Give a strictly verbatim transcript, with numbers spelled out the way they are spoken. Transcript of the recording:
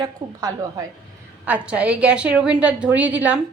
খুব ভালো হয়। আচ্ছা, এই গ্যাসের ওভেনটা ধরিয়ে দিলাম।